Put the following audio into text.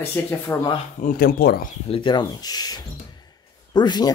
Parecia que ia formar um temporal, literalmente. Por fim,